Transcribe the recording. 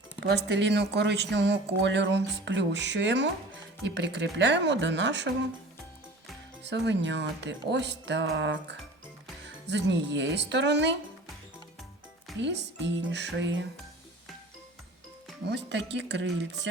Пластиліну коричневого кольору сплющуємо і прикріпляємо до нашого совеняти. Ось так. З однієї сторони і з іншої. Ось такі крильця.